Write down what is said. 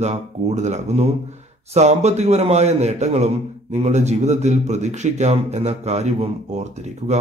കൂടുതലാകുന്നു. സാമ്പത്തികപരമായ നേട്ടങ്ങളും നിങ്ങളുടെ ജീവിതത്തിൽ പ്രതീക്ഷിക്കാം എന്ന കാര്യവും ഓർത്തിരിക്കുക.